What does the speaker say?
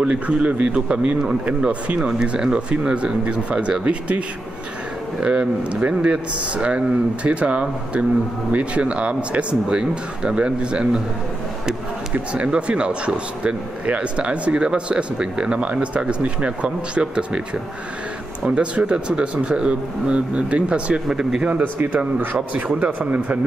Moleküle wie Dopamin und Endorphine, und diese Endorphine sind in diesem Fall sehr wichtig. Wenn jetzt ein Täter dem Mädchen abends Essen bringt, dann gibt es einen Endorphinausschuss, denn er ist der Einzige, der was zu essen bringt. Wenn er mal eines Tages nicht mehr kommt, stirbt das Mädchen. Und das führt dazu, dass ein Ding passiert mit dem Gehirn, das geht dann, schraubt sich runter von dem